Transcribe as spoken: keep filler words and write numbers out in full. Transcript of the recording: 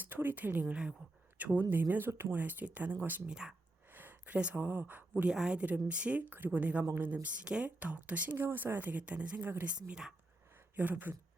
스토리텔링을 하고 좋은 내면 소통을 할 수 있다는 것입니다. 그래서 우리 아이들 음식 그리고 내가 먹는 음식에 더욱더 신경을 써야 되겠다는 생각을 했습니다. 여러분,